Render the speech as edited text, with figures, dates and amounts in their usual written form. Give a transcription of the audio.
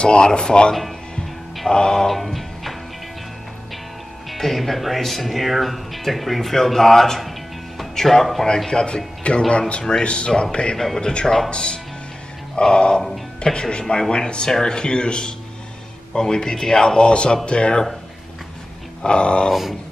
A lot of fun. Pavement racing here, Dick Greenfield Dodge truck, when I got to go run some races on pavement with the trucks. Pictures of my win at Syracuse when we beat the Outlaws up there.